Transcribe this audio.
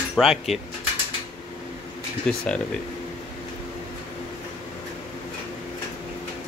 Bracket this side of it.